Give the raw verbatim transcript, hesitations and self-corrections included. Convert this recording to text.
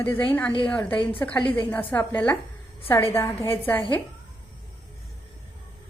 जाईन आणि अर्धा इंच खाली जाईन, असं आपल्याला साडेदहा घ्यायचं आहे.